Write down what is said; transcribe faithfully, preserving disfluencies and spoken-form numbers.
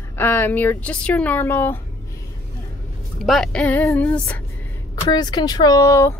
Um, your just your normal buttons, cruise control.